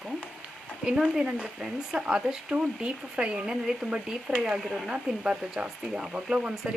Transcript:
ಇನ್ನೊಂದೇನೆಂದರೆ friends, ಆದಷ್ಟು deep fry, ಎಣ್ಣೆಯಲ್ಲಿ ತುಂಬ ಡೀಪ್ ಫ್ರೈ ಆಗಿರೋದನ್ನ ತಿನ್ನಬಾರ್ದು ಜಾಸ್ತಿ. ಯಾವಾಗಲೂ ಒಂದ್ಸರಿ.